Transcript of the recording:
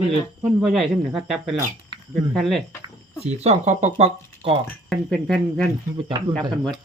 มันบ่ใหญ่ซุ่มนี่เขาจับกันแล้วเป็นแผ่นเลย สีกซ่องคอปอกปอกกอก แผ่นเป็นแผ่นแผ่น มันไปจับ จับกันหมด